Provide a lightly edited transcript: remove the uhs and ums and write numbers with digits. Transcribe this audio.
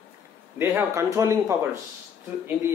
They have controlling powers in the